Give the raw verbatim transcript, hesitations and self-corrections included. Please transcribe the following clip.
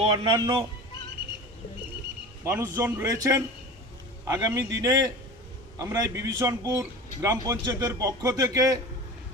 অন্যান্য মানুষজন রয়েছেন। আগামী দিনে আমরা এই বিভীষণপুর গ্রাম পঞ্চায়েতের পক্ষ থেকে।